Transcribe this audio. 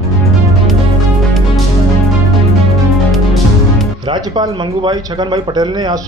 राज्यपाल मंगूभाई छगनभाई पटेल ने आज